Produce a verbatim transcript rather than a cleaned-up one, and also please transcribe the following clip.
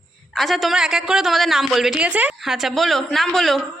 আচ্ছা, তোমরা এক এক করে তোমাদের নাম বলবে, ঠিক আছে? আচ্ছা, বলো, নাম বলো।